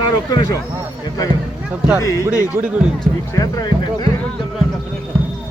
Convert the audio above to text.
ఒక్క నిమిషం. చెప్తారు గుడి గురించి. ఈ క్షేత్రం ఏంటంటే.